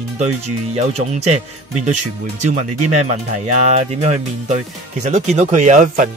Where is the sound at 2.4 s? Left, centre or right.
Right.